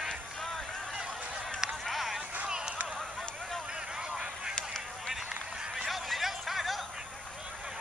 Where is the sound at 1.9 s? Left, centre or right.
Centre.